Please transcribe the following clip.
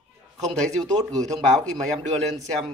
Không thấy YouTube gửi thông báo khi mà em đưa lên xem.